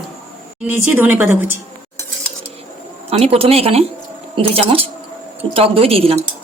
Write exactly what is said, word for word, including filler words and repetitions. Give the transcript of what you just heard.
নিয়েছি ধনে পাতা কুচি। আমি প্রথমে এখানে দুই চামচ টক দই দিয়ে দিলাম।